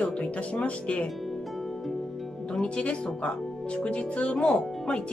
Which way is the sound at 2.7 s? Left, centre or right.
Left.